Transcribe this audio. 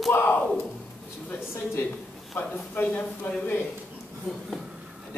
Wow! She was excited. But the fly then fly away. And